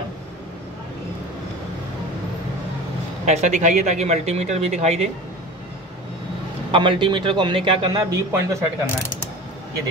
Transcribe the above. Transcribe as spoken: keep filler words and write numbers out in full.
ऐसा दिखाइए ताकि मल्टीमीटर भी दिखाई दे। अब मल्टीमीटर को हमने क्या करना है, बी पॉइंट पर सेट करना है। ये देखिए।